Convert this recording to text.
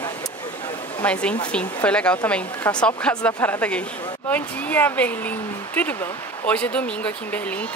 Mas enfim, foi legal também, só por causa da parada gay. Bom dia, Berlim! Tudo bom? Hoje é domingo aqui em Berlim.